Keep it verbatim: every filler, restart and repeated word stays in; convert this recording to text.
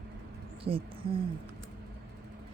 เจ็ดห้า